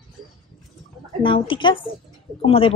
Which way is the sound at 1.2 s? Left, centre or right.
Centre.